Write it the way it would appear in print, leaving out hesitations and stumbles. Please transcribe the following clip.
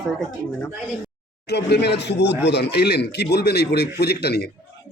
প্রবলেমের আজ শুভ উদ্বোধন এলেন, কি বলবেন এই প্রজেক্টটা নিয়ে?